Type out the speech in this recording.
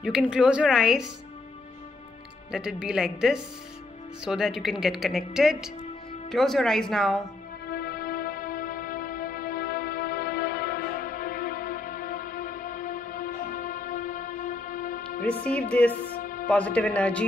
You can close your eyes. Let it be like this so that you can get connected. Close your eyes now. Receive this positive energy.